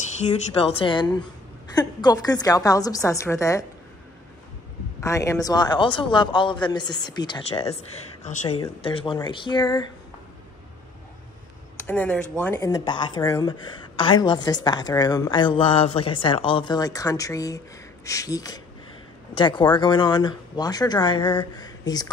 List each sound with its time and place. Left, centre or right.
0.2 s a woman's voice: centre
5.0 s a woman's voice: centre
11.7 s a woman's voice: centre